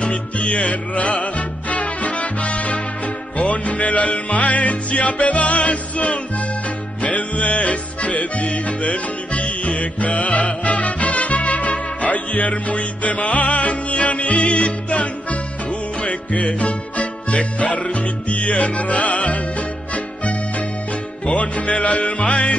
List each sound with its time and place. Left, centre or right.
0.0 s music: left